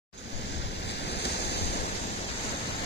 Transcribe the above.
(no speech)